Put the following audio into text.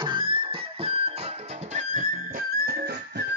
(no speech)